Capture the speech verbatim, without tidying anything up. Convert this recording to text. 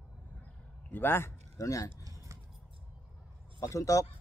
Di ba? Ganun yan. Pagsuntok.